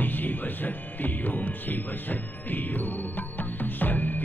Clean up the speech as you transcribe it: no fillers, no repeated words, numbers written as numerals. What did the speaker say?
Shivashakti Om Shivashakti Om.